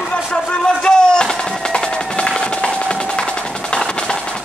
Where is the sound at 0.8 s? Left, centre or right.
Centre.